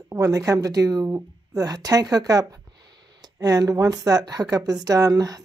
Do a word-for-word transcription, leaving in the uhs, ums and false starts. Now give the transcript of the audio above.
when they come to do the tank hookup. And once that hookup is done,